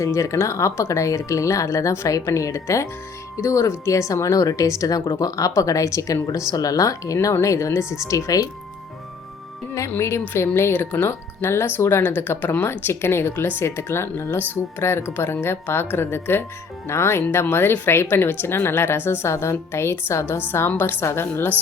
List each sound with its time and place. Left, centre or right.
0.0 s speech: left
8.0 s speech: left
10.0 s speech: left